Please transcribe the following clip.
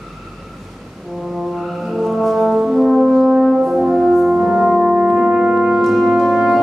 (no speech)